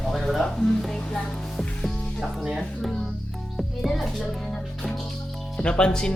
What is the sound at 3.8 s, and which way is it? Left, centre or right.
Music, centre.